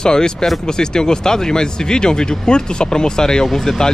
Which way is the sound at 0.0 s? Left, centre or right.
Centre.